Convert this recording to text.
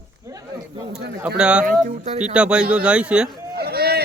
આપણે આ ટીટાભાઈ જો જાય છે.